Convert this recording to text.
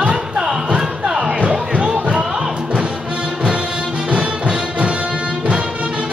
安打，安打，龙虎好。